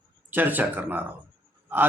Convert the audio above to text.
चर्चा करणार आहोत.